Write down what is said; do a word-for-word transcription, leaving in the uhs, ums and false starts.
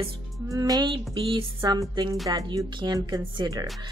May be something that you can consider.